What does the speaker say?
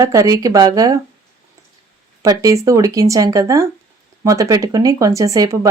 కర్రీకి బాగా పట్టిస్తూ ఉడికించాం కదా. మూత పెట్టుకుని కొంచెం సేపు.